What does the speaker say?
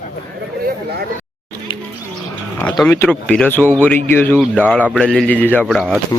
હા તો મિત્રો, પીરસવા ઉભો રહી ગયો છું. દાળ આપણે લઈ લીધી છે આપણા હાથમાં.